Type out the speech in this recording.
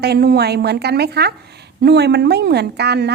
แต่หน่วยเหมือนกันไหมคะ หน่วยมันไม่เหมือนกันนะ